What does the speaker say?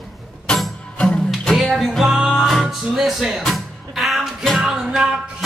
If you want to listen, I'm gonna knock.